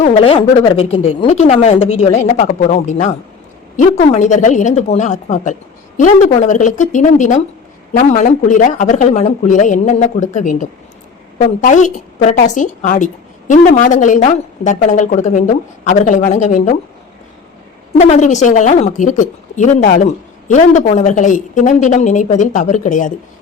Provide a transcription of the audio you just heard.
உங்களை அன்போடு வரவேற்கின்றேன். இன்னைக்கு நம்ம இந்த வீடியோல என்ன பார்க்க போறோம் அப்படின்னா, இருக்கும் மனிதர்கள், இறந்து போன ஆத்மாக்கள். இறந்து போனவர்களுக்கு தினம் தினம் நம் மனம் குளிர, அவர்கள் மனம் குளிர என்னென்ன கொடுக்க வேண்டும். இப்போ தை, புரட்டாசி, ஆடி இந்த மாதங்களில் தான் தர்ப்பணங்கள் கொடுக்க வேண்டும், அவர்களை வணங்க வேண்டும். இந்த மாதிரி விஷயங்கள்லாம் நமக்கு இருக்கு. இருந்தாலும் இறந்து போனவர்களை தினம் தினம் நினைப்பதில் தவறு கிடையாது.